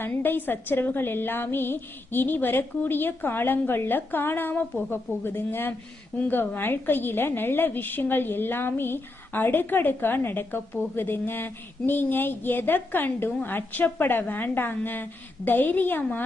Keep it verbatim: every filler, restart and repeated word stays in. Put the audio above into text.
சண்டை சச்சரவுகள் எல்லாமே இனி வரக்கூடிய காலங்கள்ல காணாம போக போகுதுங்க. உங்க வாழ்க்கையில நல்ல விஷயங்கள் எல்லாமே அடுக்கடுக்கா நடக்க போகுதுங்க. நீங்க எதை கண்டும் அச்சப்பட வேண்டாங்க. தைரியமா.